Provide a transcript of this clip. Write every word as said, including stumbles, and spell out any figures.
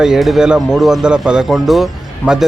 ఏడు వేల మూడు వందల పదకొండు, మధ్య.